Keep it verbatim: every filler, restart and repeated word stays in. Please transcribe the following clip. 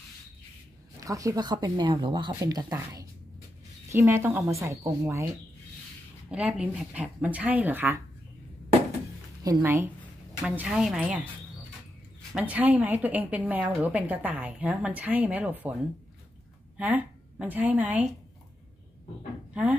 เขาคิดว่าเขาเป็นแมวหรือว่าเขาเป็นกระต่าย ที่แม่ต้องเอามาใส่กรงไว้ แลบลิ้นแผลบๆมันใช่เหรอคะ เห็นไหม มันใช่ไหมอ่ะ มันใช่ไหมตัวเองเป็นแมวหรือว่าเป็นกระต่ายฮะ มันใช่ไหมหลบฝน ฮะ มันใช่ไหม ฮะ